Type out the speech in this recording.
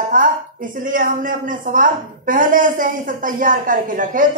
था, इसलिए हमने अपने सवाल पहले से ही से तैयार करके रखे थे।